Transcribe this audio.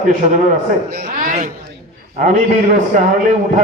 স্বজনের আছে? আমি বীরগঞ্জ কাহারোলে উঠা।